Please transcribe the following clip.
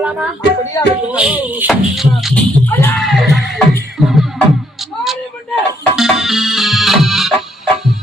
அப்படியே.